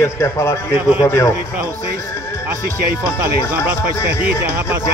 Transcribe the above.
Quer falar comigo do caminhão? Para vocês assistir aí em Fortaleza. Um abraço para Expedito e a rapaziada.